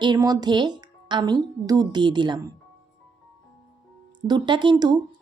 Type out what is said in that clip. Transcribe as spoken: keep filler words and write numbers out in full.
এর মধ্যে আমি দুধ দিয়ে দিলাম। দুধটা কিন্তু।